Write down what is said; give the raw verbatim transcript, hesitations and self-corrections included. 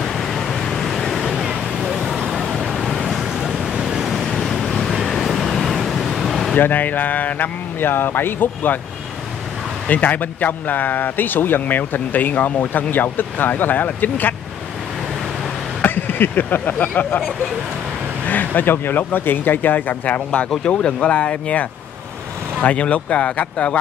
Giờ này là năm giờ bảy phút rồi. Hiện tại bên trong là tí sửu dần mẹo thìn tỵ ngọ mùi thân dậu tức hợi, có lẽ là chín khách. Nói chung nhiều lúc nói chuyện chơi chơi xàm xàm ông bà cô chú đừng có la em nha. Tại nhiều lúc khách.